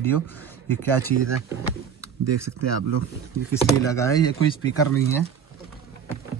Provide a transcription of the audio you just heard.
Video. ये क्या चीज़ है देख सकते हैं आप लोग, ये किस लिए लगा है, ये कोई स्पीकर नहीं है।